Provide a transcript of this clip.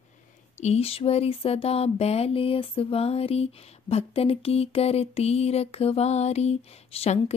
ईश्वरी सदा बैल असवारी, भक्तन की करती रखवारी। शंख।